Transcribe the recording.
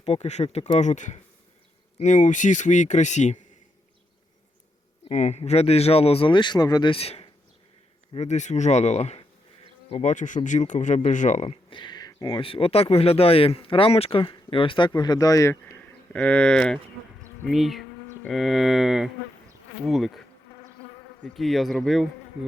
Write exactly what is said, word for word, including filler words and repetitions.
Поки що, як то кажуть, не у всій своїй красі. О, вже десь жало залишила, вже десь, вже десь ужалила. Побачив, що бджілка вже без жала. Ось. Отак виглядає рамочка і ось так виглядає е, мій е, вулик, який я зробив.